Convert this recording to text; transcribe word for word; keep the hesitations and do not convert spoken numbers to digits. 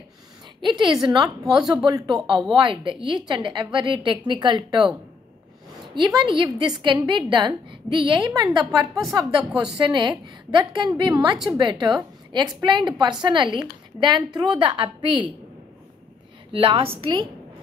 It is not possible to avoid each and every technical term. Even if this can be done, the aim and the purpose of the questionnaire that can be much better explained personally than through the appeal. Lastly,